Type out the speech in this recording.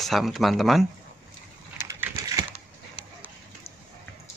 Teman-teman.